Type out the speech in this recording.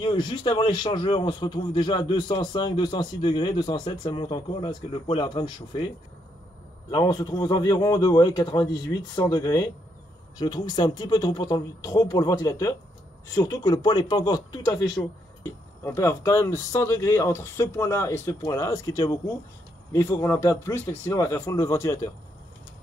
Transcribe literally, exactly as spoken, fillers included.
Juste avant l'échangeur, on se retrouve déjà à deux cent cinq, deux cent six degrés, deux cent sept, ça monte encore là, parce que le poêle est en train de chauffer. Là, on se trouve aux environs de ouais, quatre-vingt-dix-huit, cent degrés. Je trouve que c'est un petit peu trop pour, trop pour le ventilateur, surtout que le poêle n'est pas encore tout à fait chaud. On perd quand même cent degrés entre ce point-là et ce point-là, ce qui est déjà beaucoup, mais il faut qu'on en perde plus parce que sinon on va faire fondre le ventilateur.